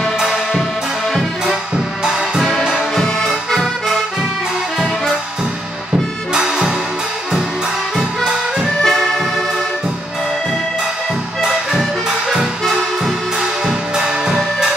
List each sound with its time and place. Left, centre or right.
3.0 s music: centre
6.3 s music: centre
8.2 s music: centre
8.8 s music: centre
13.7 s music: centre